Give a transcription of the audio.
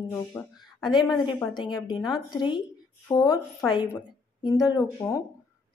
Loop. அதே மாதிரி பார்த்தீங்க அப்படின்னா 3 4 5 இந்த லூப்பும்.